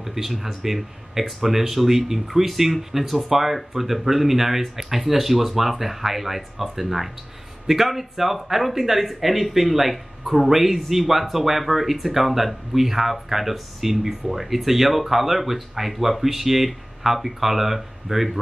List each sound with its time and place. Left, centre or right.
0.0 s speech: centre